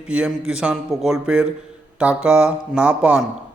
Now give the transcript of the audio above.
PM কিষাণ প্রকল্পের টাকা না পান।